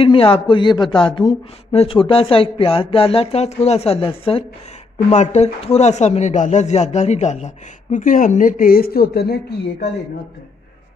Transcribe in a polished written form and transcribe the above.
फिर मैं आपको ये बता दूं, मैं छोटा सा एक प्याज डाला था, थोड़ा सा लहसुन, टमाटर थोड़ा सा मैंने डाला, ज़्यादा नहीं डाला, क्योंकि हमने टेस्ट होता है ना घिए का लेना होता है।